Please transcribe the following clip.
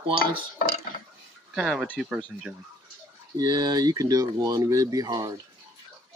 Wise. Kind of a two-person job. Yeah, you can do it with one, but it'd be hard.